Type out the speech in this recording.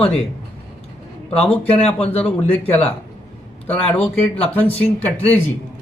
मध्ये प्रामुख्याने आपण जर उल्लेख केला तर ॲडव्होकेट लखनसिंग कटरेजी.